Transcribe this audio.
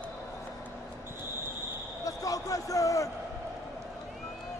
Let's go, Grayson!